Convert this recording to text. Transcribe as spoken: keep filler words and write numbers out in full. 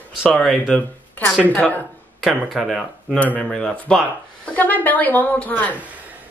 Sorry, the SIM Camera cut card out. Camera cut out. No memory left. But look at my belly one more time.